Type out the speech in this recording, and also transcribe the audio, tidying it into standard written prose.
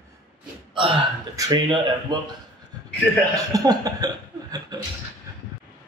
The trainer at work.